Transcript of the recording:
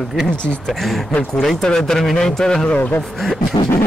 Qué chiste. El curator de Terminator es Robocop.